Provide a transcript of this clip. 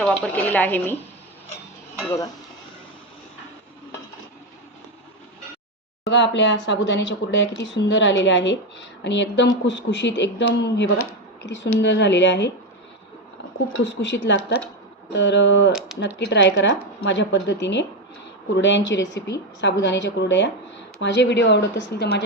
वापर केलेला आहे मी. बघा बघा आपल्या साबुदाण्याच्या कुरडया किती सुंदर आलेल्या आहेत आणि एकदम खुसखुशीत, एकदम हे बघा किती सुंदर झालेले आहे, खूप खुसखुशीत लागतात. तर नक्की ट्राय करा माझ्या पद्धतीने कुरडयांची रेसिपी, साबुदाण्याच्या कुरडया. माझे व्हिडिओ आवडत असतील तर माझ्या